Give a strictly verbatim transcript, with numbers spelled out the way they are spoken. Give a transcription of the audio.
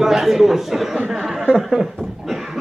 Cazzi.